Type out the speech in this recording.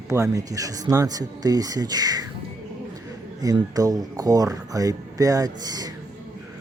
Пам'яті 16 тисяч. Intel Core i5.